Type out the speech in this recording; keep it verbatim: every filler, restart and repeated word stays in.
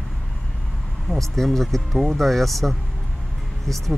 Nós temos aqui toda essa estrutura.